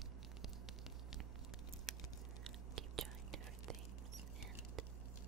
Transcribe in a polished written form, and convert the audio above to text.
Keep trying different things and.